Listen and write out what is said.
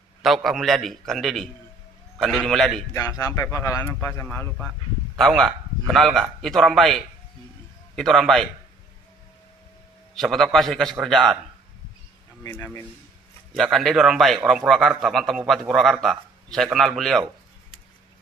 Tahu Kang Mulyadi, Kang Dedi? Kang Dedi Mulyadi. Jangan sampai Pak, kalau Pak saya malu Pak. Tahu nggak? Kenal nggak? Itu orang baik. Itu orang baik. Siapa tahu kasih kerjaan. Amin amin. Ya Kang Dedi orang baik, orang Purwakarta, mantan Bupati Purwakarta. Saya kenal beliau.